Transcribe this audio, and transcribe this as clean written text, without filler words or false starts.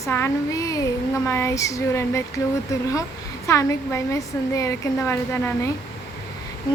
సాన్వి ఇంకా మహేష్ చూడండి ఎట్లా ఊగుతుర్రో. సాన్వికి భయం వేస్తుంది ఎడ కింద పడతానని.